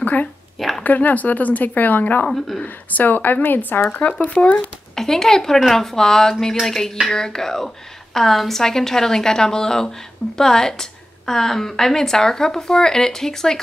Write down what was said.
Okay. Yeah. Good to know. So that doesn't take very long at all. Mm-mm. So I've made sauerkraut before. I think I put it in a vlog maybe like a year ago. So I can try to link that down below. But I've made sauerkraut before and it takes like